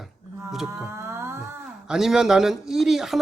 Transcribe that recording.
무조건. 네. 아니면 나는 1이 하나.